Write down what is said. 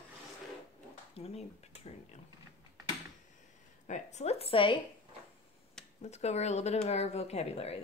Let me turn you. All right, so let's go over a little bit of our vocabulary.